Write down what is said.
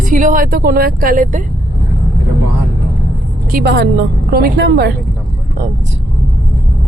ছিল হয়তো কোনো এক কালেতে। এটা 52। কি 52? ক্রমিক নাম্বার? আচ্ছা।